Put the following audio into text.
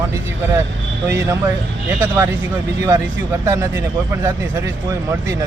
Receive કરે તો એ number એક જ વાર રિસીવ કરે, બીજી વાર રિસીવ કરતા નથી ને કોઈ પણ જાતની સર્વિસ કોઈ મળતી નથી.